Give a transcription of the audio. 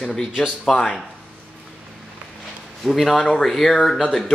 Going to be just fine. Moving on over here, another